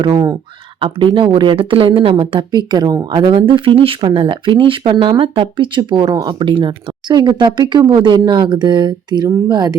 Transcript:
அப்படின்னா ஒரு இடத்துல இருந்து நம்ம தப்பிக்கிறோம், அதை வந்து ஃபினிஷ் பண்ணலை, ஃபினிஷ் பண்ணாமல் தப்பிச்சு போகிறோம் அப்படின்னு அர்த்தம். ஸோ இங்கே தப்பிக்கும் போது என்ன ஆகுது? திரும்ப அதே.